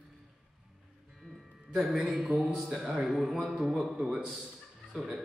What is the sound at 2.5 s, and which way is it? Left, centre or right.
A man's voice, centre.